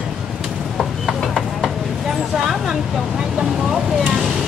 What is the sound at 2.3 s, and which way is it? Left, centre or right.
Vehicle, centre.